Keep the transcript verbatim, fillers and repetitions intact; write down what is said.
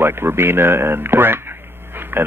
Like Verbena and uh, Right. And